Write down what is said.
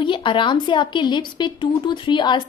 ये आराम से आपके लिप्स पे 2 to 3 hours।